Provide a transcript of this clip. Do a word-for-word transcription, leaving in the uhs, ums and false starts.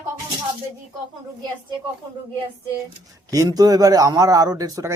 কখন ভাববে যে কখন রুগী আসছে, কখন রুগী আসছে। কিন্তু এবারে আমার আরো দেড়শো টাকা।